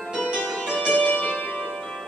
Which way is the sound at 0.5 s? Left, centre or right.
Left.